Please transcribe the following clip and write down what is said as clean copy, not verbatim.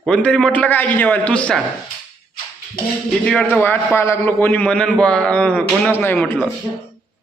कोणतरी म्हटलं का आजी जेवायला? तूच सांग. किती वेळ तर वाट पाहा लागलो, कोणी म्हणन बा, कोणच नाही म्हटलं.